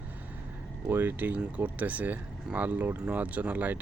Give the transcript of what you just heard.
Waiting করতেছে মাল load নেওয়ার জন্য। লাইট।